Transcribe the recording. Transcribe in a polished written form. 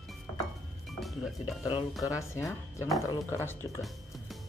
Juga tidak terlalu keras ya, jangan terlalu keras juga.